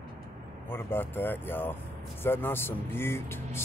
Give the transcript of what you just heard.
What about that, y'all? Is that not some beaut?